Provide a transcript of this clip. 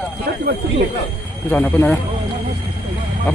Jana pa na.